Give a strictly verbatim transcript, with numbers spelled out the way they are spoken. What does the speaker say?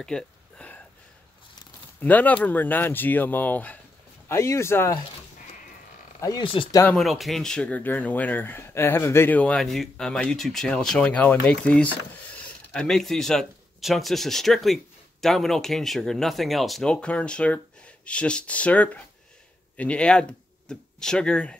None of them are non G M O. I use uh, I use this Domino cane sugar during the winter. I have a video on you on my YouTube channel showing how I make these. I make these uh, chunks. This is strictly Domino cane sugar, nothing else. No corn syrup. It's just syrup, and you add the sugar.